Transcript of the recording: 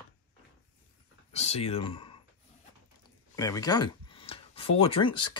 See them. There we go. 4 drinks.